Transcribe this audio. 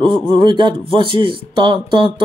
Regarde, voici tant, tant, tant.